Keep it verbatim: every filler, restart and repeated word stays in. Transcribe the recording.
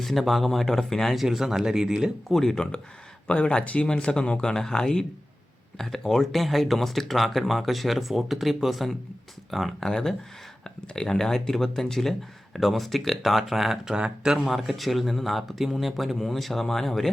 ന്റെ ഭാഗമായിട്ട് അവിടെ ഫിനാൻഷ്യൽസ് നല്ല രീതിയിൽ കൂടിയിട്ടുണ്ട്. അപ്പോൾ ഇവിടെ അച്ചീവ്മെൻറ്റ്സ് ഒക്കെ നോക്കുകയാണെങ്കിൽ high all time high domestic tractor market share forty three percent ആണ്. അതായത് രണ്ടായിരത്തി ഇരുപത്തഞ്ചിൽ domestic tractor market ഷെയറിൽ നിന്ന് നാൽപ്പത്തി മൂന്ന് പോയിൻറ്റ് മൂന്ന് ശതമാനം അവർ.